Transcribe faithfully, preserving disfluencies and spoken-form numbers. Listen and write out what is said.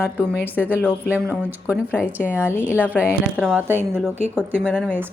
Two minutes అయితే లో ఫ్లేమ్లో ఉంచుకొని ఫ్రై చేయాలి. ఇలా ఫ్రై అయిన తర్వాత ఇందులోకి కొత్తిమీరను వేసు.